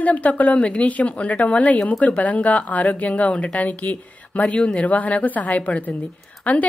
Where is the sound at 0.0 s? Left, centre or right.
Left.